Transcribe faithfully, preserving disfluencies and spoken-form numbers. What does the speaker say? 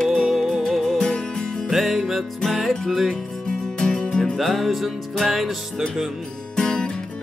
Breek met mij het licht in duizend kleine stukken.